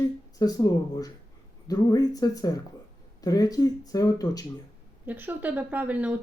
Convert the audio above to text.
Це Слово Боже, другий — це церква, третій — це оточення. Якщо в тебе правильне.